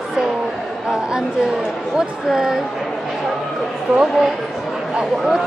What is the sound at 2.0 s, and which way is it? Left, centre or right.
Speech, centre.